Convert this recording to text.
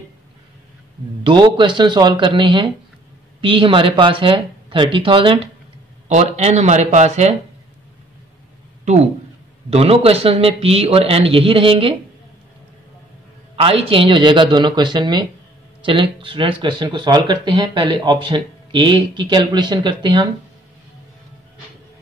दो question solve करने हैं। P हमारे पास है 30,000 और N हमारे पास है 2। दोनों क्वेश्चन में P और N यही रहेंगे, I change हो जाएगा दोनों क्वेश्चन में। चलें स्टूडेंट्स क्वेश्चन को सॉल्व करते हैं। पहले ऑप्शन A की कैलकुलेशन करते हैं हम।